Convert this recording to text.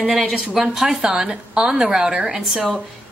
And then I just run Python on the router, and so